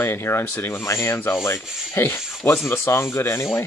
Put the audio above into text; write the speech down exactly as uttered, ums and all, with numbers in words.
And here I'm sitting with my hands out like, hey, wasn't the song good anyway?